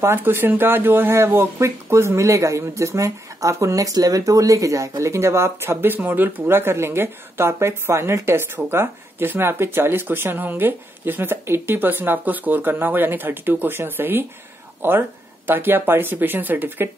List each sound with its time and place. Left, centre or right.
0.0 s speech: right